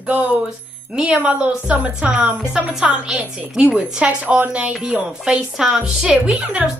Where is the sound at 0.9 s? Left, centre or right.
Centre.